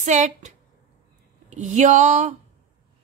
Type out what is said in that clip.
Set your.